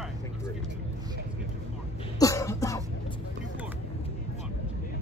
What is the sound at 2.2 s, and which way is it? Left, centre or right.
Cough, centre.